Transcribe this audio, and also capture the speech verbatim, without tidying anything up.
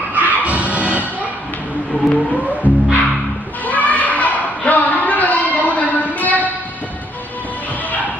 자, 민주당 가보자 준비.